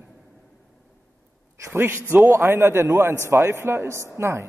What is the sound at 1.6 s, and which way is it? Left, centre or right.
A man's voice, right.